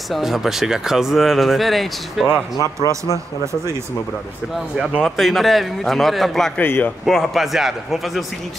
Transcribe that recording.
Já pra chegar causando, né? Diferente, diferente. Ó, numa próxima, ela vai fazer isso, meu brother. Você anota aí Em breve, muito em breve. anota A placa aí, ó. Bom, rapaziada, vamos fazer o seguinte.